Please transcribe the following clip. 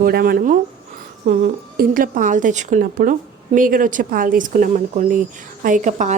కూడా మనము ఇంట్లో పాలు తెచ్చుకున్నప్పుడు మీగడ వచ్చే పాలు తీసుకున్నాం అనుకోండి, ఆ యొక్క పాలు.